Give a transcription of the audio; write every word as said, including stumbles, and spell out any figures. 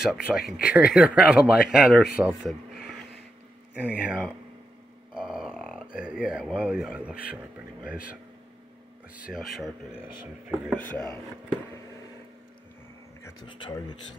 Up so I can carry it around on my head or something. Anyhow, uh, yeah, well, yeah, it looks sharp anyways. Let's see how sharp it is. Let me figure this out. I got those targets.